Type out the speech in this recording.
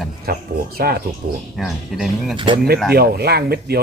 ครับปูซาถูกปู สิได้มีเงิน บนเม็ดเดียวล่างเม็ดเดียว